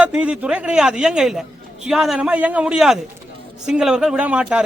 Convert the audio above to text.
நீதித்துறை கிடையாது, இயங்க இல்லை, சுயாதீனமாக இயங்க முடியாது. சிங்களவர்கள் விட மாட்டார்கள்.